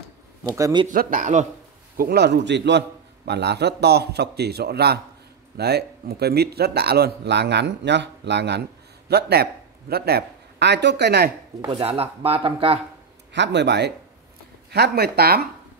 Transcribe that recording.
Một cây mít rất đã luôn, cũng là rụt rịt luôn, bản lá rất to, sọc chỉ rõ ràng. Đấy, một cây mít rất đã luôn, lá ngắn nhá, lá ngắn, rất đẹp, rất đẹp. Ai chốt cây này cũng có giá là 300k. H17, H18.